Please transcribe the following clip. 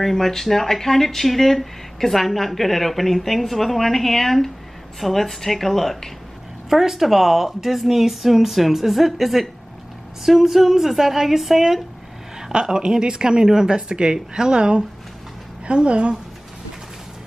Very much. Now, I kind of cheated because I'm not good at opening things with one hand. So let's take a look. First of all, Disney Tsum Tsums. Is it Tsum Tsums? Is that how you say it? Uh-oh, Andy's coming to investigate. Hello. Hello.